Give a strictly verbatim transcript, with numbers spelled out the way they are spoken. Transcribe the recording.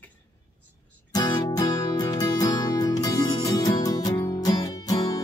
(no speech)